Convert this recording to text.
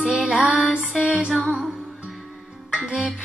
C'est la saison des